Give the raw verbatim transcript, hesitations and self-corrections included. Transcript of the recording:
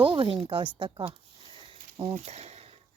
Довгенька ось така. От.